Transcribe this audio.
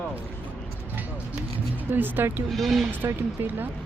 Doon mag-start yung pila.